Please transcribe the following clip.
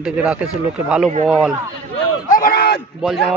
থেকে রাকেশের লোককে ভালো বল, বল জমা।